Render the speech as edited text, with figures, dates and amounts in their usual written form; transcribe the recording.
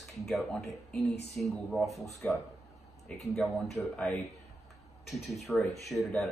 Can go onto any single rifle scope. It can go onto a 223, shoot it at.